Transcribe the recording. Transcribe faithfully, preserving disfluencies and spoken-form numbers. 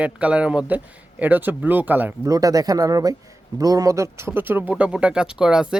Red কালারের মধ্যে। এটা হচ্ছে ব্লু কালার। ব্লুটা দেখান আনোয়ার ভাই। ব্লুর মধ্যে ছোট ছোট বুটা বুটা কাজ করা আছে।